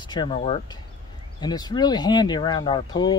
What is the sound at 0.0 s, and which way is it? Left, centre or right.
Speech, centre.